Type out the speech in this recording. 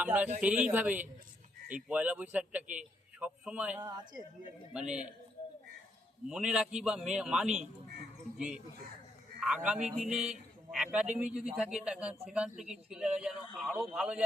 আমরা সেইভাবে এই পয়লা বৈশাখটাকে সবসময় মানে মনে রাখি বা মানি যে আগামী দিনে একাডেমি যদি থাকে, সেখান থেকে ছেলেরা যেন আরও ভালো।